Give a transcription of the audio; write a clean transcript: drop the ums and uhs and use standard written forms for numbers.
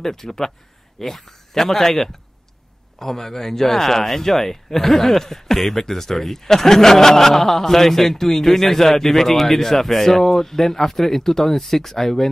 Yeah. Tamil Tiger. Oh my god, enjoy yourself. Enjoy. Okay, back to the story. Sorry, Indian, two Indians are debating Indian stuff. Yeah. So then after in 2006, I went.